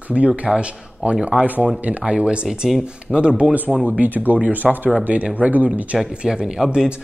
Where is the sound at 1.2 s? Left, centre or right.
Right.